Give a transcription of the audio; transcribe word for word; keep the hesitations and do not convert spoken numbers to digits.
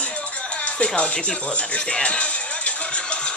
Psychology people don't understand.